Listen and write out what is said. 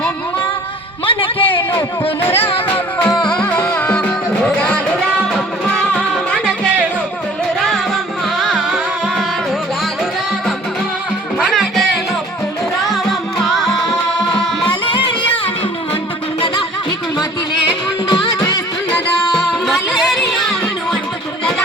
మనకే నొప్పులు రావమ్మా, రోగాలు రావమ్మా, మనకే నొప్పులు రావమ్మా, రోగాలు రావమ్మా, మనకే నొప్పులు రావమ్మా. మలేరియా నిన్ను అంటుకున్నదా, నీకు మతి లేకుండా చేస్తున్నదా? మలేరియా నిన్ను అంటుకున్నదా?